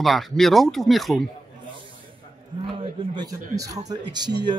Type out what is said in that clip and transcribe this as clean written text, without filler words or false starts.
Vandaag meer rood of meer groen? Nou, ik ben een beetje aan het inschatten. Ik zie.